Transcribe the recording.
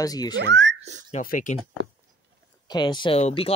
Was Yushin. No faking. Okay, so be glad.